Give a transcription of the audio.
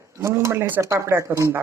म्हणून म्हणलं ह्याच्या पापड्या करून दाखव.